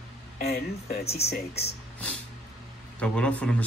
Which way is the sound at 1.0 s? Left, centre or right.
Centre.